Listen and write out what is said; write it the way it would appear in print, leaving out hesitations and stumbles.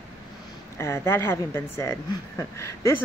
That having been said, this